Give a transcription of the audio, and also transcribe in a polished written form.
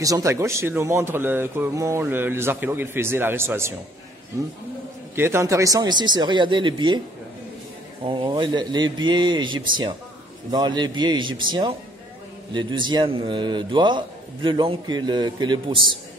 Qui sont à gauche, ils nous montrent comment les archéologues ils faisaient la restauration. Ce qui est intéressant ici, c'est regarder les pieds. Les pieds égyptiens. Dans les pieds égyptiens, le deuxième doigt plus long que le pouce.